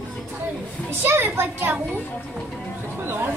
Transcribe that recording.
Mais s'il n'y avait pas de carreaux? C'est trop drôle.